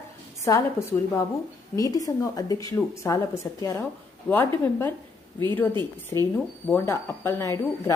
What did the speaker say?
సాలపు సూరిబాబు, నీటి సంఘం అధ్యక్షులు సాలపు సత్యారావు, వార్డు మెంబర్ వీరోది శ్రీను, బోండా అప్పలనాయుడు,